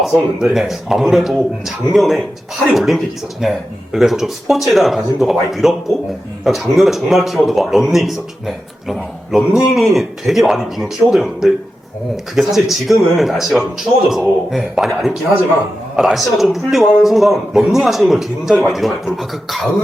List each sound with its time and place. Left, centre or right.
0.0 s a man's voice: centre